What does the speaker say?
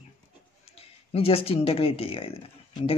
ഇനി just integrate ചെയ്യുക ഇതിന്.